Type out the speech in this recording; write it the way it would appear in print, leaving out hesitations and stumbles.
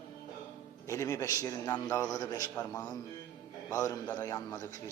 Elimi beş yerinden dağladı beş parmağın, bağrımda da yanmadık bir.